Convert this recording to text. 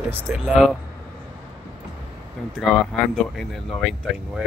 De este lado están trabajando en el 99.